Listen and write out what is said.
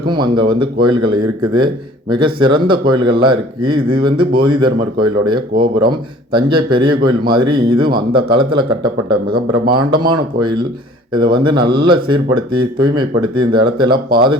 அங்கே வந்து கோயில்கள் இருக்குது. மிக சிறந்த கோயில்கள்லாம் இருக்குது. இது வந்து போதிதர்மர் கோயிலுடைய கோபுரம். தஞ்சை பெரிய கோயில் மாதிரி இதுவும் அந்த காலத்தில் கட்டப்பட்ட மிக பிரம்மாண்டமான கோயில். இதை வந்து நல்லா சீர்படுத்தி தூய்மைப்படுத்தி இந்த இடத்தெல்லாம்.